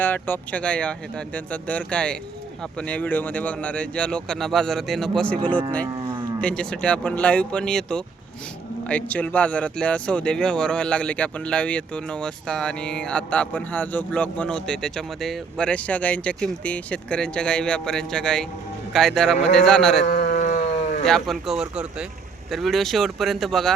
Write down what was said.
टॉपच्या गायी आहेत आणि त्यांचा दर काय आहे आपण या व्हिडिओमध्ये बघणार आहे. ज्या लोकांना बाजारात येणं पॉसिबल होत नाही त्यांच्यासाठी आपण लाईव्ह पण येतो. ॲक्च्युअल बाजारातल्या सौदे व्यवहार व्हायला लागले की आपण लाईव्ह येतो 9 वाजता. आणि आता आपण हा जो ब्लॉग बनवतोय त्याच्यामध्ये बऱ्याचशा गायींच्या किमती, शेतकऱ्यांच्या गायी, व्यापाऱ्यांच्या गायी काय दरामध्ये जाणार आहेत ते आपण कवर करतोय. तर व्हिडिओ शेवटपर्यंत बघा.